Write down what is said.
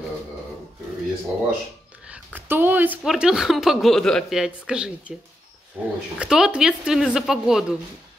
Да. Есть лаваш. Кто испортил нам погоду опять, скажите? Сволочи. Кто ответственный за погоду?